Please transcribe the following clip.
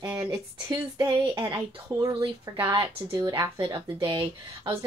And it's Tuesday and I totally forgot to do an outfit of the day. I was